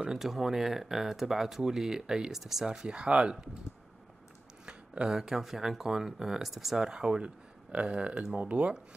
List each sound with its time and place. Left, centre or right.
0.2 s speech: centre
4.6 s speech: centre
6.8 s speech: centre